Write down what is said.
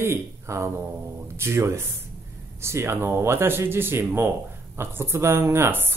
重要です。し、私自身も、骨盤が